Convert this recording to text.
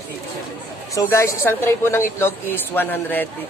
So guys, isang tray po ng itlog is 100.